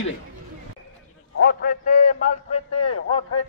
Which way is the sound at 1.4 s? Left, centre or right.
Left.